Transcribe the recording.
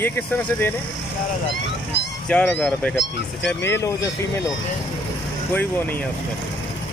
ये किस तरह से दे रहे हैं? 4000 रुपये का पीस है, चाहे मेल हो चाहे फीमेल हो, कोई वो नहीं है उसमें।